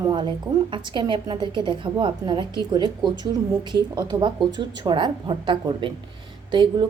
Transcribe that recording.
আলাইকুম। আজকে আমি আপনাদেরকে দেখাবো আপনারা কি করে কচুর মুখী অথবা কচুর ছড়ার ভর্তা করবেন। তো এগুলো